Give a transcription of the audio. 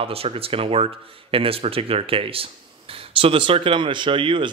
How the circuit's going to work in this particular case. So the circuit I'm going to show you is